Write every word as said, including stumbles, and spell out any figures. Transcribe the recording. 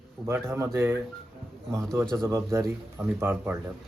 उबाठामध्ये महत्त्वाच्या जबाबदारी आम्ही पार पाडल्यात.